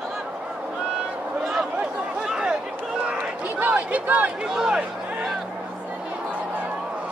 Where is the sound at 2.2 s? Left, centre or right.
Centre.